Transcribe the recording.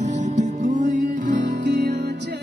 (no speech)